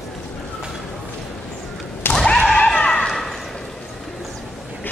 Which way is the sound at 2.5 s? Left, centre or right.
Left.